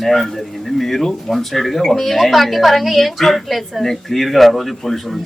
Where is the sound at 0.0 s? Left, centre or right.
Centre.